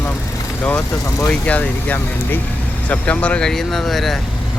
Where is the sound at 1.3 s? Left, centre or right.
Left.